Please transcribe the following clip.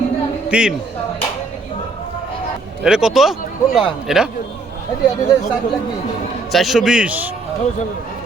3। এটা কত? এটা 420।